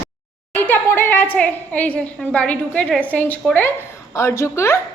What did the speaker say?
এইটা পড়ে গেছে। এই যে আমি বাড়ি ঢুকে ড্রেস চেঞ্জ করে অর্জুকে।